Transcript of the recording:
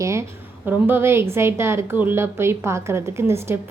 ரொம்பவே எக்ஸைட்டாக இருக்குது உள்ளே போய் பார்க்குறதுக்கு. இந்த ஸ்டெப்.